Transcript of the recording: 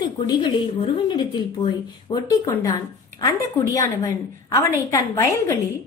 குடிகளில் ஒருவனிடத்தில் போய் ஒட்டி கொண்டான். அந்த குடியானவன் அவனை தன் வயல்களில்